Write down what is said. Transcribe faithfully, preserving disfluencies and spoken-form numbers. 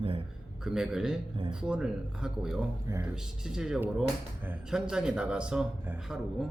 네. 금액을 네. 후원을 하고요. 네. 또 실질적으로 네. 현장에 나가서 네. 하루.